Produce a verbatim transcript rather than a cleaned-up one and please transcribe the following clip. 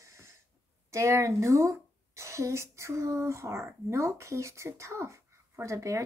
There no case too hard, no case too tough for the bear.